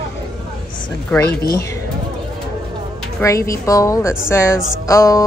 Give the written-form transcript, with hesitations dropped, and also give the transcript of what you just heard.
It's a gravy bowl that says, oh,